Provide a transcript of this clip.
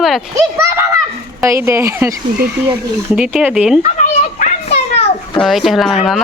ঈদের দ্বিতীয় দিন। তো এটা হলো আমার মামা।